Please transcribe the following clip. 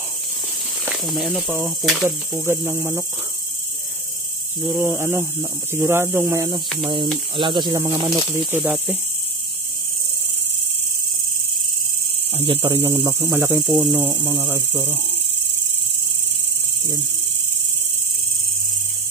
So may ano pa oh, pugad ng manok. Siguro ano, siguradong may ano, may alaga sila mga manok dito dati. Andyan pa rin yung malaking puno mga ka-explore. Yan.